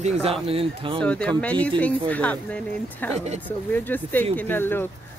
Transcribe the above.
Things happening in town. So there are many things happening in town. So we're just taking a look.